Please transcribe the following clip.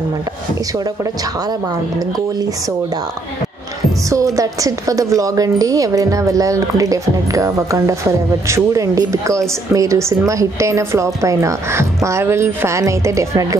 అనమాట. ఈ సోడా కూడా చాలా బాగుంటుంది, గోలీ soda. So that's it for the vlog అండి. ఎవరైనా వెళ్ళాలనుకుంటే డెఫినెట్గా వకాండా ఫర్ ఎవర్ చూడండి, because మీరు సినిమా హిట్ అయినా ఫ్లాప్ అయినా మార్వెల్ ఫ్యాన్ అయితే డెఫినెట్గా.